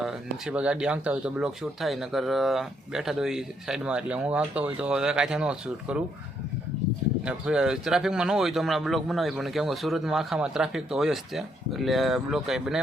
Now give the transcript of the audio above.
નસીબા ગાડી હાંકતા હોય તો બ્લોગ શૂટ થાય, નકર બેઠા તો હોય સાઈડમાં, એટલે હું હાંકતો હોય તો કાંઈ ન શૂટ કરું. ને ટ્રાફિકમાં ન હોય તો હમણાં બ્લોગ બનાવી, પણ કેમ કે સુરતમાં આખામાં ટ્રાફિક તો હોય જ તે, એટલે બ્લોગ કંઈ બનાવ્યો.